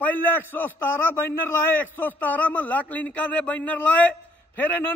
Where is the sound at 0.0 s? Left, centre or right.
Left.